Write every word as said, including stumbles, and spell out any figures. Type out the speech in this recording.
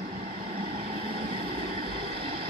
(no speech)